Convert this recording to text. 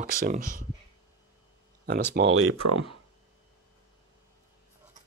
Maxims and a small EEPROM.